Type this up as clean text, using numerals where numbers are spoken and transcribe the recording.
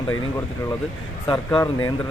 Training കൊടുത്തിട്ടുള്ളത്. സർക്കാർ നിയന്ത്രണ.